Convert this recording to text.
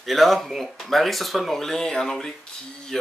Et là, bon, malgré que ce soit de l'anglais, un anglais qui